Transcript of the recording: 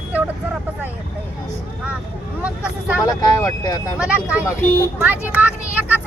तेवढं जरा बसा येत. मग कसं तुम्हाला काय वाटतंय आता? तुमची मला काय मागणी? माझी मागणी एकच.